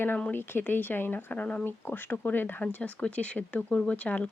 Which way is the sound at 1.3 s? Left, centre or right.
Left.